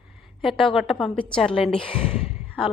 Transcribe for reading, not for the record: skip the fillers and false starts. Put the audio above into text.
ఎట్టోగట్ట పంపించారులేండి.